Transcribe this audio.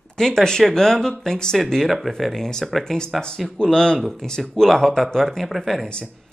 Quem está chegando tem que ceder a preferência para quem está circulando. Quem circula a rotatória tem a preferência.